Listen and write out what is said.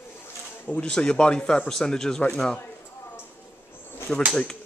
What would you say your body fat percentage is right now? Give or take.